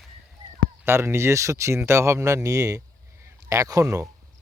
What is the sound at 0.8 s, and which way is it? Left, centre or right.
Speech, right.